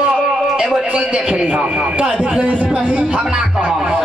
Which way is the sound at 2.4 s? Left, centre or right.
Right.